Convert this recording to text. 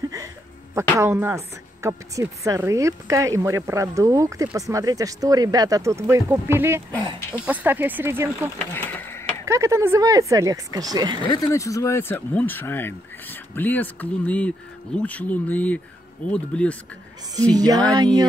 Пока у нас коптится рыбка и морепродукты. Посмотрите, что ребята тут выкупили. Поставь я серединку. Как это называется, Олег, скажи? Это называется moonshine. Блеск луны, луч луны, отблеск, сияние.